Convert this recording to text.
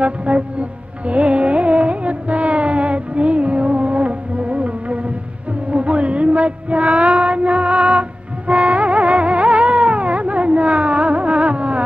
कफस के कैदियों को गुल मचाना है मना।